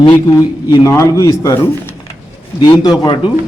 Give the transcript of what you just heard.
మీకు ఈ 4 ఇస్తారు. దీంతో పాటు.